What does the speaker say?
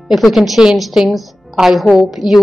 If we can change things, I hope you